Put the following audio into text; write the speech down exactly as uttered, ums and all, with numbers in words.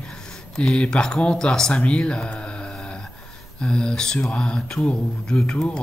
Et par contre, à cinq mille, euh, euh, sur un tour ou deux tours,